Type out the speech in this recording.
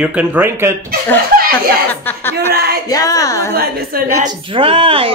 You can drink it. Yes, you're right. That's a good one, Mr. Lance. It's dry.